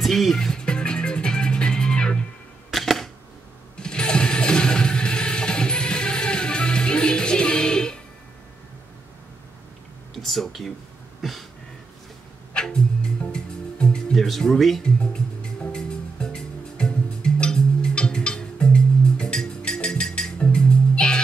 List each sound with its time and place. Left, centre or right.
0.0 s music: centre
2.7 s camera: centre
3.7 s music: centre
10.1 s a sound: centre
12.5 s music: centre
14.1 s speech: centre
15.0 s music: centre